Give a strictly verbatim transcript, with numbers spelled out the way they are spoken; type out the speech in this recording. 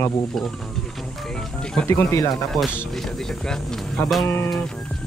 Buo-buo. Kunti-kunti lang, tapos Disa-disa ka. Habang.